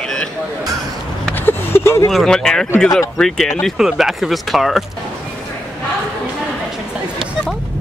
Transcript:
When Aaron gives up free candy from the back of his car.